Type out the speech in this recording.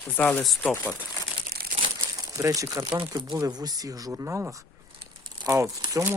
За листопад. До речі, картонки були в усіх журналах, а от в цьому.